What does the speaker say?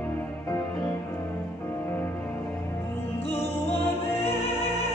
Mungu.